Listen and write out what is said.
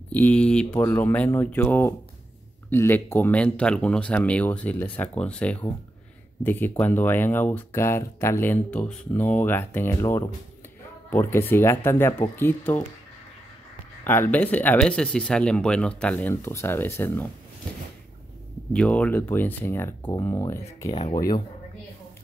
Y por lo menos yo le comento a algunos amigos y les aconsejo de que cuando vayan a buscar talentos no gasten el oro, porque si gastan de a poquito, a veces sí salen buenos talentos, a veces no. Yo les voy a enseñar cómo es que hago yo.